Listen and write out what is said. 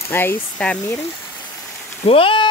Ahí está, miren.